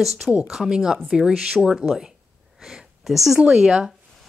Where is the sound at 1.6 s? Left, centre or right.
Centre.